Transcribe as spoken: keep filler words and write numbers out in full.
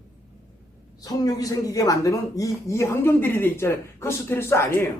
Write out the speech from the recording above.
성욕이 생기게 만드는 이, 이 환경들이 돼 있잖아요. 그 스트레스 아니에요.